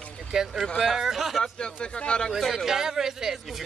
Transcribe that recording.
You can repair Ostatnia cecha charakteru. Everything.